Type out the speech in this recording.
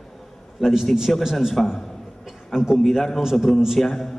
La distinció que se'ns fa en convidar-nos a pronunciar.